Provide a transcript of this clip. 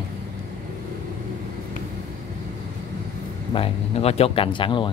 Bài nó có chốt cành sẵn luôn.